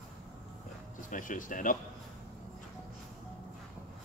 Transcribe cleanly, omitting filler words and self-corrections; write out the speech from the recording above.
Just make sure you stand up.